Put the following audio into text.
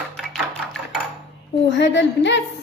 وهذا البنات.